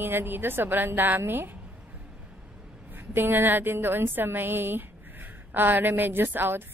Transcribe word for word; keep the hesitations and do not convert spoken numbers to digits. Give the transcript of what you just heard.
Na dito, sobrang dami. Tingnan natin doon sa may uh, Remedios Outfit.